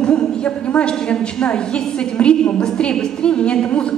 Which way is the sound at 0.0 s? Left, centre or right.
Centre.